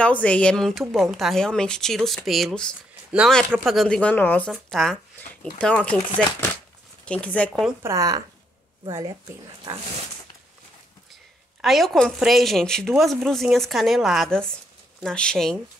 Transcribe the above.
Já usei, é muito bom, tá? Realmente tira os pelos. Não é propaganda enganosa, tá? Então, ó, quem quiser comprar, vale a pena, tá? Aí eu comprei, gente, duas blusinhas caneladas na Shein.